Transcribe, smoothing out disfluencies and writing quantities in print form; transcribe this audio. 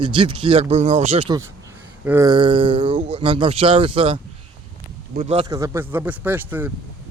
І дітки якби, ну, вже ж тут навчаються. Будь ласка, забезпечте.